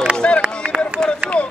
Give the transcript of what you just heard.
Estar aquí ver fora de jogo.